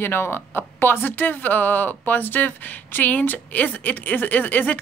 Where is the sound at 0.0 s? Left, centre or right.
Left.